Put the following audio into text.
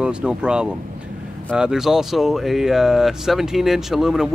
Roads no problem. There's also a 17-inch aluminum